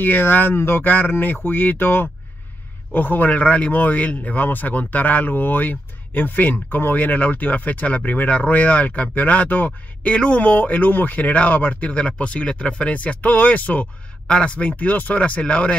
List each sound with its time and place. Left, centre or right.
0.0 s a man's voice: left
10.0 s a man's voice: left
14.2 s speech: left